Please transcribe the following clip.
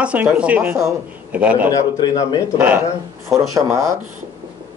Estão em inclusive. formação. É verdade. Terminaram o treinamento, né? Foram chamados.